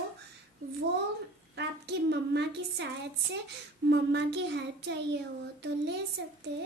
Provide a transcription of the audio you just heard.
वो आपकी मम्मा की शायद से मम्मा की हेल्प चाहिए हो तो ले सकते हैं।